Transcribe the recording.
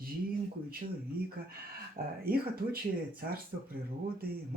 Жінку і чоловіка. Їх оточує царство природи.